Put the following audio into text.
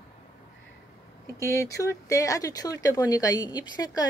이게 추울 때, 아주 추울 때 보니까 이 잎 색깔.